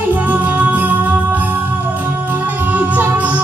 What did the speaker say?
呀。